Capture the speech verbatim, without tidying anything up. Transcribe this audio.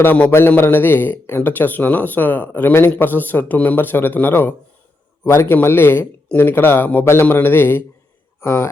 ఇక్కడ mobile number అనేది enter చేస్తున్నాను. So remaining persons two members ఎవరైతే ఉన్నారో వారికి మళ్ళీ నేను ఇక్కడ మొబైల్ నెంబర్ అనేది.